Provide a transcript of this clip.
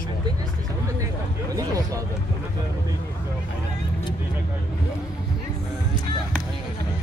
Maar niet loslaten.